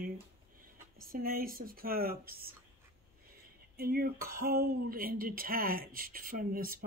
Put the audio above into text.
It's an Ace of Cups. And you're cold and detached from this